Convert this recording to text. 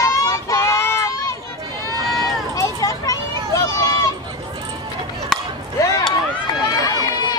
Hey, just right here. Yeah.